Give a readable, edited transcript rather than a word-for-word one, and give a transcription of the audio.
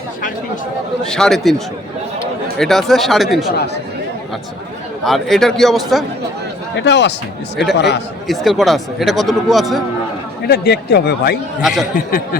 350। এটা আছে 350। আচ্ছা, আর এটার কি অবস্থা? এটাও আছে। এটা স্কেল করা আছে। এটা কতটুকু আছে? এটা দেখতে হবে ভাই। আচ্ছা।